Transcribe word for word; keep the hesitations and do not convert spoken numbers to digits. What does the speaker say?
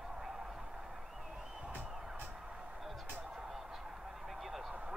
That's great to watch. Paddy McGuinness.